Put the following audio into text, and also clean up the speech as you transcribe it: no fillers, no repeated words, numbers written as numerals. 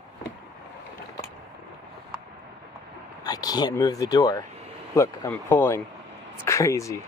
I can't move the door. Look, I'm pulling. It's crazy.